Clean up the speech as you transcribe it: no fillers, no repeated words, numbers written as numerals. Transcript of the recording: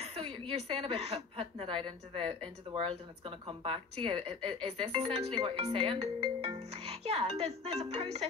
So you're saying about putting it out into the world and it's going to come back to you. Is this essentially what you're saying? Yeah, there's a process.